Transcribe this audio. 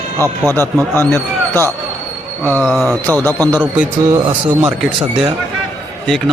अपवादात्मक, अन्यथा 14-15 रुपयेचं असं मार्केट सध्या एक.